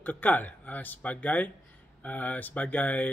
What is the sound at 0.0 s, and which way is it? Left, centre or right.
Speech, left.